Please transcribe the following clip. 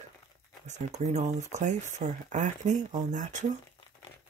With our green olive clay for acne, all natural.